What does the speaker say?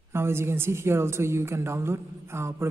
Now as you can see here also you can download.